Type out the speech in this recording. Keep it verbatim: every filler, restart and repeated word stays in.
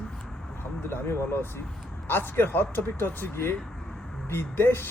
আলহামদুলিল্লাহ, আমি ভালো আছি। আজকের হট টপিকটা হচ্ছে গিয়ে বিদেশ।